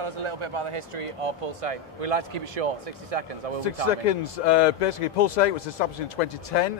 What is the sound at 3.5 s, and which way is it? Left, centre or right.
Speech, left.